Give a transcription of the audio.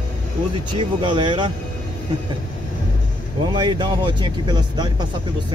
Positivo, galera. Vamos aí dar uma voltinha aqui pela cidade, passar pelo centro.